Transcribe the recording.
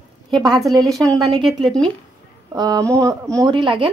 हे भाजलेले शेंगदाणे घेतलेत मी, मोहरी लागेल.